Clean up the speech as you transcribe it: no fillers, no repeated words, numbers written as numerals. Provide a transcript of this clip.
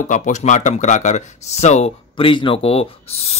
का पोस्टमार्टम कराकर शव परिजनों को।